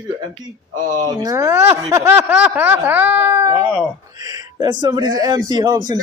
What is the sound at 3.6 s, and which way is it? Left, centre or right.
Speech, centre.